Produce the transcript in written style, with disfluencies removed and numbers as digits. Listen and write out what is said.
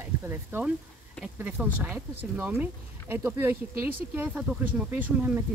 Εκπαιδευτών ΣΑΕΚ, συγγνώμη, το οποίο έχει κλείσει και θα το χρησιμοποιήσουμε με την